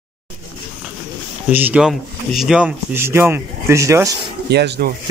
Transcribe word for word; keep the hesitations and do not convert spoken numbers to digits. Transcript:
Ждем, ждем, ждем. Ты ждешь? Я жду.